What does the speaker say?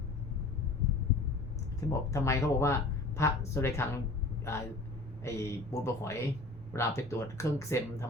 ที่บอกทำไมเขาบอกว่าพระสุริคัง ไอ้ปูนปะหอยเวลาไปตรวจเครื่องเซมทำ